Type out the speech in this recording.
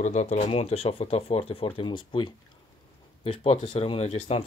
Dată la montă și a fătat foarte, foarte mulți pui. Deci poate să rămână gestant.